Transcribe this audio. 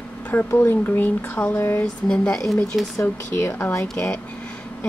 Purple and green colors, and then that image is so cute. I like it.